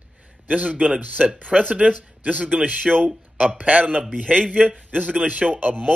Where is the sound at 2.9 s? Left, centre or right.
Centre.